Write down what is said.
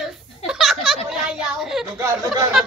Kuyayaw. Lugar, lugar.